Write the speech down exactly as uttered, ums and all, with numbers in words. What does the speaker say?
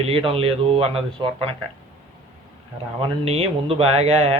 తెలియటం లేదు అన్నది శూర్పణఖ. రావణుణ్ణి ముందు బాగా.